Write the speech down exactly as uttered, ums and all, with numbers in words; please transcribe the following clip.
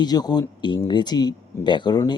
যখন ইংরেজি ব্যাকরণে।